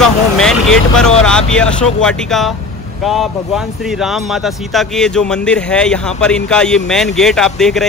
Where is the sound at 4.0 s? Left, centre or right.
Centre.